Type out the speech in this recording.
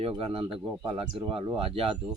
Yogananda Gopal Agarwal, Azad.